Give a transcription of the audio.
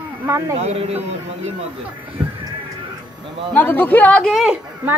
मान नहीं। ना तो दुखी होगी।